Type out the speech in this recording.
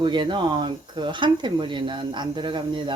국에는 그 황태머리는 안 들어갑니다.